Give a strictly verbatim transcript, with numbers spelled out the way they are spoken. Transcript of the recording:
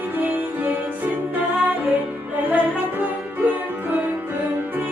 예예 신나게 랄랄라 쿵쿵쿵쿵.